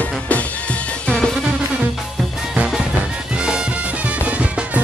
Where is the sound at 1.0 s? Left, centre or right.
Centre.